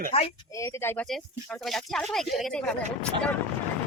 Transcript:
এই তো যাই বাসে আমরা সবাই যাচ্ছি, আরো সবাই এগিয়ে চলে গেছে, এবার আমরা যাবো।